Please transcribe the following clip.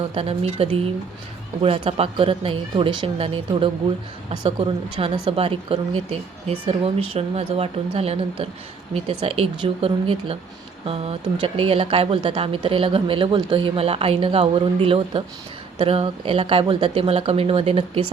बनवताना मी कधीही गुळाचा पाक करत नाही. थोडे शेंगदाणे, थोडं गूळ असं करून छान असं बारीक करून घेते. हे सर्व मिश्रण माझं वाटून झाल्यानंतर मी त्याचा एकजीव करून घेतलं. तुमच्याकडे याला काय बोलतात? आम्ही तर याला घमेलं बोलतो. हे मला आईनं गावावरून दिलं होतं. तर याला काय बोलतात ते मला कमेंटमध्ये नक्की.